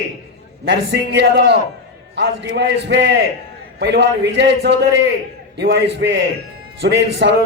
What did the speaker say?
नरसिंग यादव आज डीवायएसपी, पैलवान विजय चौधरी डीवायएसपी, सुनील साळू.